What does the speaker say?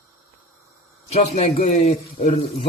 Czosnek.